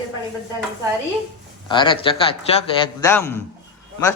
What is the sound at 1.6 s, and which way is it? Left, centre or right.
A man's voice, centre.